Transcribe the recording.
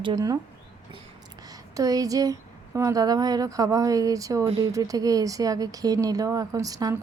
জন্য। তো এই যে তোমার দাদাভাইয়েরও খাওয়া হয়ে গেছে, ও ডিউটি থেকে এসে আগে খেয়ে নিল, এখন স্নান।